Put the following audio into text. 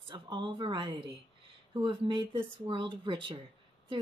Of all variety who have made this world richer through.